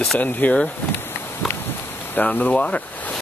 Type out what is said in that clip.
Descend here down to the water.